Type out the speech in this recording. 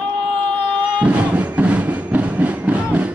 (no speech)